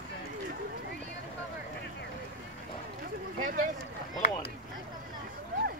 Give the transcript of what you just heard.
Can't Dennis? 1-1.